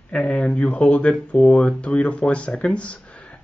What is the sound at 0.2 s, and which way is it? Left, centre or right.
Speech, left.